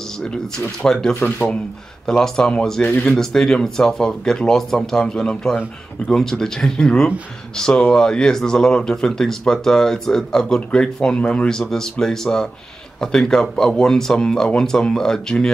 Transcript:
It's quite different from the last time I was here. Even the stadium itself, I get lost sometimes when we're going to the changing room. So yes, there's a lot of different things, but I've got great fond memories of this place. I think I won some junior.